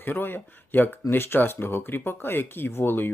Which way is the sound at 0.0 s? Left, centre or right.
Left.